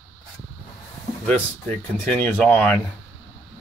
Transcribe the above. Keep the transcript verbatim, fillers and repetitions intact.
This, it continues on.